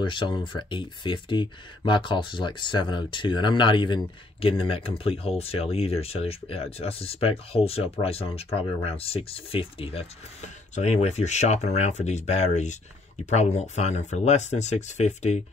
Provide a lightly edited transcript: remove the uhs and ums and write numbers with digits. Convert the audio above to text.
Selling them for $8.50. My cost is like $7.02, and I'm not even getting them at complete wholesale either. So I suspect wholesale price on them is probably around $6.50. So anyway, if you're shopping around for these batteries, you probably won't find them for less than $6.50.